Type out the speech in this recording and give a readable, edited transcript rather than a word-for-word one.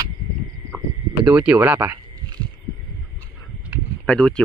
ไปดูจิ๋วปะล่ะปะ ไปดูจิ๋ว